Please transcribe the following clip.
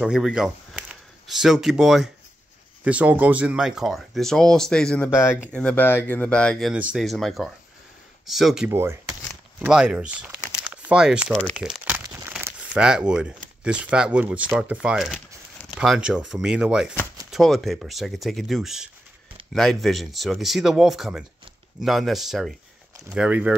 So here we go. Silkyboy. This all goes in my car. This all stays in the bag, in the bag, in the bag, and it stays in my car. Silkyboy. Lighters. Fire starter kit. Fat wood. This fat wood would start the fire. Poncho for me and the wife. Toilet paper so I can take a deuce. Night vision so I can see the wolf coming. Not necessary. Very, very